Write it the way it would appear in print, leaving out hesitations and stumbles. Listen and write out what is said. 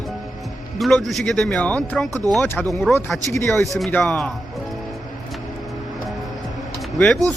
눌러주시게 되면 트렁크 도어 자동으로 닫히게 되어 있습니다. 외부